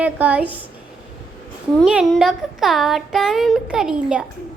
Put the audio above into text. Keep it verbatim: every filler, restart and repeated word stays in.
Guys, ഇനി എന്തൊക്കെ കാട്ടാൻ എനിക്കറിയില്ല.